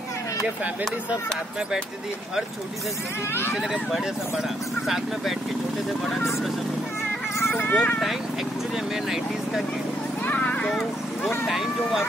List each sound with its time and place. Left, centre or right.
4.8 s speech: centre
7.3 s speech: left
10.2 s a child's voice: left
11.4 s speech: centre